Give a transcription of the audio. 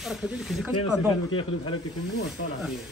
راه كذلك كتبقى كاين ناس كياخذوا بحال هكا كيكملوها صراحة.